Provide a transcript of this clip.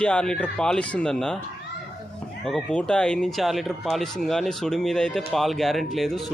6 litre పాలు ఇస్తుందన్న. ఒక పూట 5 నుంచి 6 లీటర్ పాలు ఇస్తుంది. కానీ సుడి మీద అయితే పాలు గ్యారెంటీ లేదు.